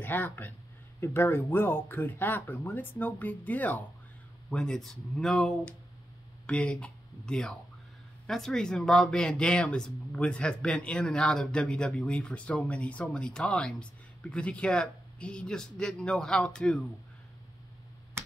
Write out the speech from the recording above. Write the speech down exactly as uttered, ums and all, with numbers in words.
Happen. It very well could happen when it's no big deal. When it's no big deal. That's the reason Rob Van Dam is was has been in and out of W W E for so many, so many times, because he kept, he just didn't know how to.